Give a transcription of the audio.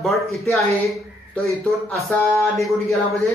Bird इथे आहे, तो इथून असा निघून गेला म्हणजे.